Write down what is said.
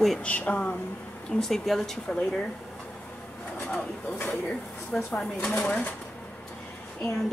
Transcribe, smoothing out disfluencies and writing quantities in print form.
Which I'm gonna save the other two for later. I'll eat those later. So that's why I made more. And